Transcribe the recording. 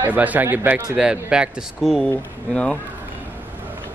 Everybody's trying to get back to that back to school, you know.